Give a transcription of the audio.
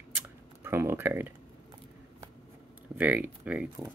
promo card. Very, very cool.